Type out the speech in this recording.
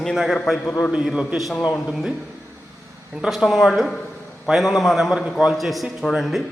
Singh Nagar pipe road ఈ లొకేషన్లో ఉంటుంది. ఇంట్రెస్ట్ ఉన్నవాళ్ళు పైన ఉన్న మా నెంబర్కి కాల్ చేసి చూడండి.